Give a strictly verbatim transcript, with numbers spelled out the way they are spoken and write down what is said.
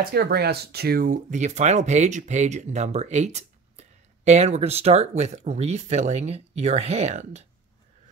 That's gonna bring us to the final page, page number eight. And we're gonna start with refilling your hand.